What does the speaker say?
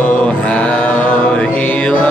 How he